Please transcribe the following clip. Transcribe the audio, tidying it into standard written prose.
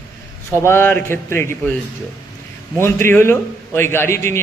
সবার ক্ষেত্রে এটি প্রযোজ্য। মন্ত্রী হলো ওই গাড়িটি নিয়ে।